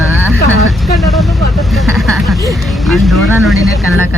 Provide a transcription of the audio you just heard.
ಕನ್ನಡನೂ ಮಾತಾಡ್ತಾರೆ. ಡೋರಾ ನೋಡಿನೇ ಕನ್ನಡ.